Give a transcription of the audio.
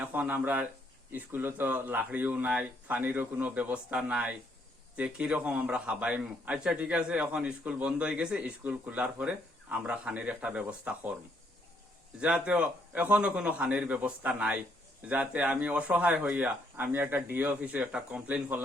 এখন আমরা স্কুলে তো লাকড়িও নাই, পানিরও কোনো ব্যবস্থা নাই, যে কিরকম আমরা খাবাইমু। আচ্ছা ঠিক আছে, এখন স্কুল বন্ধ হয়ে গেছে, স্কুল খোলার পরে আমরা খানির একটা ব্যবস্থা করব। যাতে এখনো কোনো খানির ব্যবস্থা নাই, যাতে আমি অসহায় হইয়া আমি একটা ডিও অফিসে একটা কমপ্লেন করলাম।